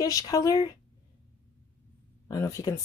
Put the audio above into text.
color. I don't know if you can